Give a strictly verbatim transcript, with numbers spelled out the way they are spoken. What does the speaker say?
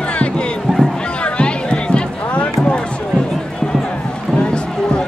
Dragons.